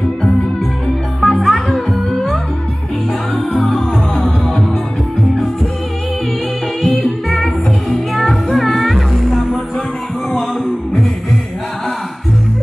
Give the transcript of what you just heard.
Mas Anu. Iya. Cinta siapa? Cinta bojone wong. Hehe ha.